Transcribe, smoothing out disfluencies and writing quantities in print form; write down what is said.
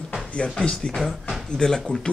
i artistika de la kultura.